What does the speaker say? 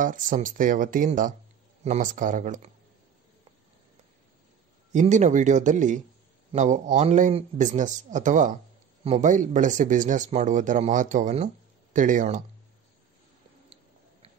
ಸಂಸ್ಥೆಯ ವತಿಯಿಂದ ನಮಸ್ಕಾರಗಳು. ಇಂದಿನ ವಿಡಿಯೋದಲ್ಲಿ ನಾವು ಆನ್ಲೈನ್ ಬಿಸ್ನೆಸ್ ಅಥವಾ ಮೊಬೈಲ್ ಬಳಸಿ ಬಿಸ್ನೆಸ್ ಮಾಡುವುದರ ಮಹತ್ವವನ್ನು ತಿಳಿಯೋಣ.